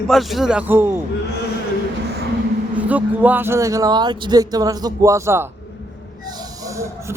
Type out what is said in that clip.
একবার শুধু দেখো, শুধু কুয়াশা দেখলাম, আর কিছু দেখতে পাবো না, শুধু কুয়াশা। শুধু।